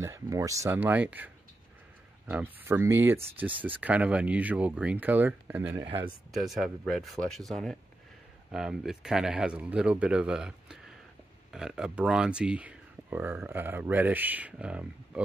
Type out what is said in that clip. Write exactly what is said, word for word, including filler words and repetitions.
More sunlight. Um, for me, it's just this kind of unusual green color, and then it has does have red flushes on it. Um, it kind of has a little bit of a, a, a bronzy or a reddish um,